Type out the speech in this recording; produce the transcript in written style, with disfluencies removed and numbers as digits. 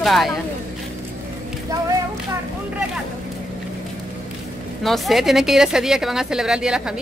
Vaya. Ya voy a buscar un regalo. No sé, tienen que ir ese día que van a celebrar el Día de la Familia.